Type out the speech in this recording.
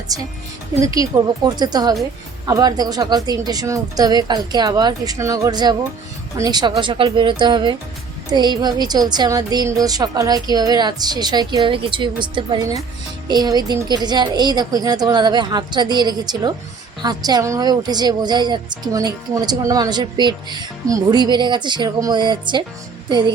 যাচ্ছে, কিন্তু কী করবো, করতে তো হবে। আবার দেখো সকাল 3টের সময় উঠতে হবে, কালকে আবার কৃষ্ণনগর যাব, অনেক সকাল সকাল বেরোতে হবে। তো এইভাবেই চলছে আমার দিন। রোজ সকাল হয় কীভাবে, রাত শেষ হয় কীভাবে, কিছুই বুঝতে পারি না। এইভাবেই দিন কেটে যায়। আর এই দেখো এখানে তোমার দাদাভাই হাতটা দিয়ে রেখেছিলো, হাতটা এমনভাবে উঠেছে বোঝাই যাচ্ছে কি মানে কি মনে হচ্ছে কোনো মানুষের পেট ভুঁড়ি বেড়ে গেছে সেরকম বোঝা যাচ্ছে। তো এদিকে।